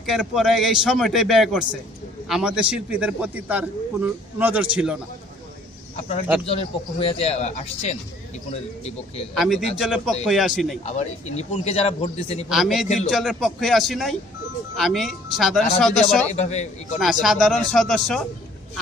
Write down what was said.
একের পর এক এই সময়টাই ব্যয় করছে, আমাদের শিল্পীদের প্রতি তার কোনো নজর ছিল না। আপনারা ডিপজলের পক্ষ হয়ে যে আসছেন নিপুণের বিপক্ষে? আমি ডিপজলের পক্ষ হয়ে আসি নাই। আবার নিপুণকে যারা ভোট দিচ্ছে, নিপুণের আমি পক্ষের লোক, ডিপজলের পক্ষে আসি নাই, আমি সাধারণ তারা যদি আবার সদস্য। এভাবে না, সাধারণ সদস্য।